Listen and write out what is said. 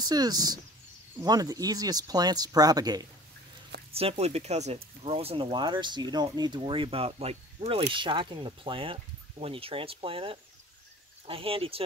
This is one of the easiest plants to propagate, simply because it grows in the water, so you don't need to worry about like really shocking the plant when you transplant it. A handy tip.